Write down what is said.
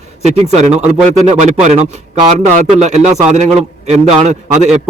Settings അറിയണം, അതുപോലെ തന്നെ വലിപ്പം അറിയണം, കാറിന്റെ അകത്തുള്ള എല്ലാ സാധനങ്ങളും എന്താണ്, അത് എപ്പോൾ.